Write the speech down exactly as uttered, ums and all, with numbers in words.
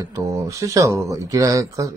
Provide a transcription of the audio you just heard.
えっと、死者を生きられか。